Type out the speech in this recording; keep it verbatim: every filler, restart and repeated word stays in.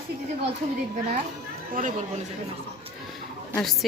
বল, ছবি দেখবে না, পরে বলবো না যখন আসছি।